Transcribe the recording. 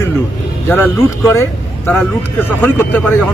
লুট, যারা লুট করে তারা লুটকে তখনই করতে পারে যখন।